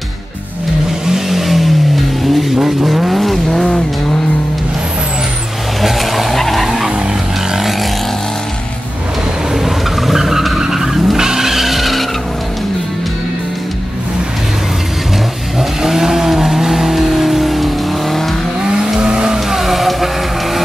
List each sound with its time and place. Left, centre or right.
1.1 s vehicle: centre
3.4 s vehicle: centre
5.8 s vehicle: centre
10.0 s vehicle: centre
15.8 s vehicle: centre
18.9 s vehicle: centre
19.5 s music: centre